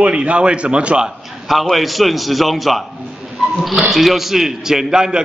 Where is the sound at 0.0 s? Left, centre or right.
Right.